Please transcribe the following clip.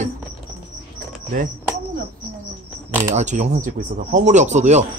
네. 허물이 없으면. 네, 아, 저 영상 찍고 있어서 허물이 없어도요.